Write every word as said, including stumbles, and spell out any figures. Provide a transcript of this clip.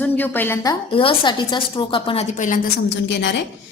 घेऊ पहिल्यांदा र साठीचा स्ट्रोक आपण आधी पहिल्यांदा समजून घेणार आहे.